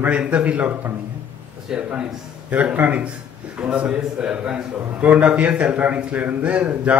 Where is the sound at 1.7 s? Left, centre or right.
Centre.